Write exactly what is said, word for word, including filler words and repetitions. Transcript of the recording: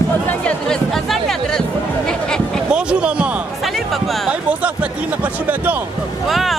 Azangi adresse, azangi adresse. Bonjour maman. Salut papa. Bayi bosa fratine na Fatshi Béton. Wow.